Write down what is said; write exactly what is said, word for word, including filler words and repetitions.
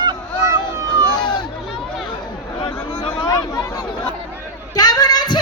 কেমন?